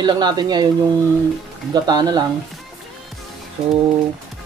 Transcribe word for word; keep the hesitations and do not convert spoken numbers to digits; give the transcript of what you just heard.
Lang natin ngayon yung gata na lang. So,